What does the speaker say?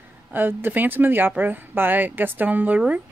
of The Phantom of the Opera by Gaston Leroux.